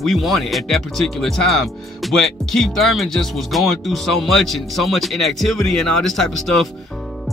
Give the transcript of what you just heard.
We wanted at that particular time. But Keith Thurman just was going through so much and so much inactivity and all this type of stuff.